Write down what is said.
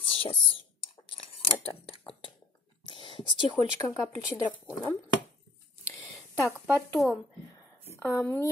Сейчас. Вот так вот. С чехольчиком Капричи дракона. Так, потом мне